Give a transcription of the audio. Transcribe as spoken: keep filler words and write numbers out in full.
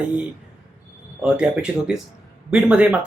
ही ती अपेक्षित होतीच. बीडमध्ये मात्र.